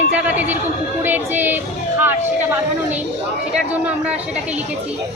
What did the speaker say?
জায়গাতে যেরকম পুকুরের যে ঘাট সেটা বাঁধানো নেই, সেটার জন্য আমরা সেটাকে লিখেছি।